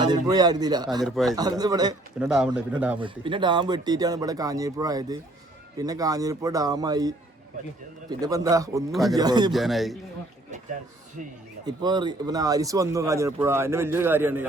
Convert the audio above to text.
കാഞ്ഞിരപ്പുഴ ആയിരുന്നില്ല. കാഞ്ഞിരപ്പുഴ. അന്ന് ഇവിടെ പിന്നെ ഡാമുണ്ട്, പിന്നെ ഡാം വെട്ടി. പിന്നെ ഡാം വെട്ടിയിട്ടാണ് ഇവിടെ കാഞ്ഞിരപ്പുഴ ആയത്. പിന്നെ കാഞ്ഞിരപ്പുഴ ഡാമായി. പിന്നെ ഇപ്പൊ എന്താ, ഒന്നും കാഞ്ഞിരപ്പുഴ ഉദ്യാനായി. ഇപ്പൊ പിന്നെ ആരിസ് വന്നു കാഞ്ഞിരപ്പുഴ, അതിന്റെ വലിയൊരു കാര്യമാണ്.